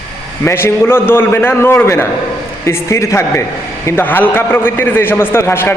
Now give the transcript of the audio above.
মেশিনগুলো দলবে না, নড়বে না, স্থির থাকবে। কিন্তু হালকা প্রকৃতির যে সমস্ত ঘাস।